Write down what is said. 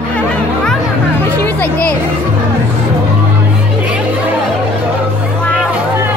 But she was like this.